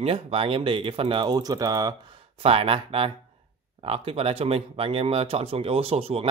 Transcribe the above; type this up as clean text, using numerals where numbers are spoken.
Nhé. Và anh em để cái phần ô chuột phải này, đây. Đó, kích vào đây cho mình và anh em chọn xuống cái ô sổ xuống.